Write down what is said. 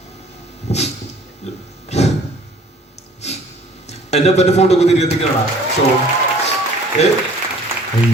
എന്റെ അപ്പന്റെ ഫോട്ടോ ഒക്കെ തിരികെ എത്തിക്കണടാ. സോ.